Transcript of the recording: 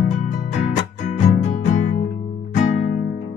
(no speech)